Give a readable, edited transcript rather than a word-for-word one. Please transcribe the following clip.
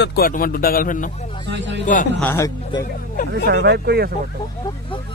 কোৱা, তোমাৰ দুটা গাৰ্লফ্ৰেণ্ড ন? কোৱা। আমি চাৰ্ভাইভ কৰি আছো বৰ্তমান।